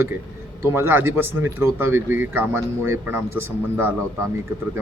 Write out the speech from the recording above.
आहे. तो माझा आधीपासून मित्र होता. वेगवेगळ्या कामांमुळे पण आमचा संबंध आला होता. आम्ही एकत्र.